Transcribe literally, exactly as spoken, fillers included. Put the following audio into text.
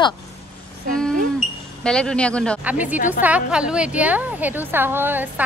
বেলেগ ধুনীয়া গোন্ধ। আমি যিটো চাহ খালো এতিয়া, সেইটো চাহৰ।